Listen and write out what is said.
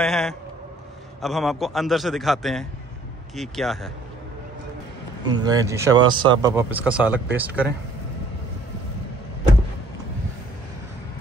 हैं। अब हम आपको अंदर से दिखाते हैं कि क्या है। जी शहबाज साहब, अब आप इसका सालक पेस्ट करें।